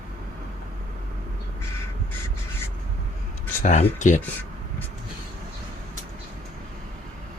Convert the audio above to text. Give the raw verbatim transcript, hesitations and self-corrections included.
สามเจ็ด